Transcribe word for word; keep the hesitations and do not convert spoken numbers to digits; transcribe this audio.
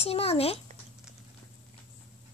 심하네.